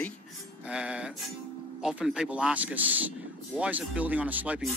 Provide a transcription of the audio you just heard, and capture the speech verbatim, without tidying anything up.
Uh, often people ask us, why is it building on a sloping